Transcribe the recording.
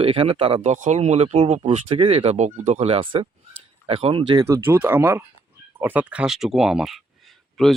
এখানে তারা দখল মূলে পূর্বপুরুষ থেকে এটা দখলে আছে। এখন যেহেতু জুত আমার, অর্থাৎ খাসটুকু আমার। প্রয়োজন।